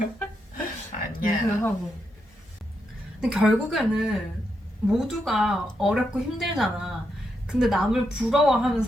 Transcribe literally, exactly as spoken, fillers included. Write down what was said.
아니야. 생각하고. 근데 결국에는 모두가 어렵고 힘들잖아. 근데 남을 부러워하면서.